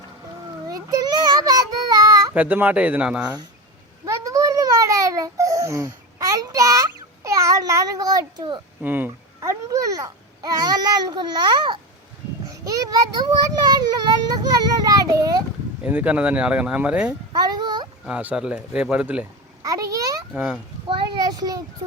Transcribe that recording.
చిన్నదా పెద్దదా? పెద్ద మాట ఏది నాన్న? పెద్ద పూర్తి మాట అంటే ఏమన్నా అనుకోవచ్చు. అనుకున్నా, ఏమన్నా అనుకున్నా. ఇది పెద్ద పూర్తి ఎందుకు అన్నా డాడీ? ఎందుకన్నా దాన్ని అడగనా మరి? అడుగు. సర్లే, రేపు అడుగుతులే. అడిగి పోలీస్ స్టేషన్.